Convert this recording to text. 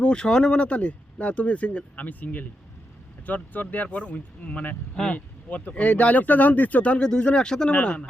বউ সহ নেবো না তাহলে? না তুমি সিঙ্গেল? আমি সিঙ্গেলই। চট চট দেওয়ার পর মানে এই ডায়লগটা যখন দিচ্ছ তখন কি দুইজনে একসাথে নেবো না? না।